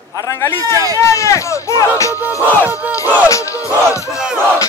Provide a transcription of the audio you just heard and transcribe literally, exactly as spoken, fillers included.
Arranca Licha.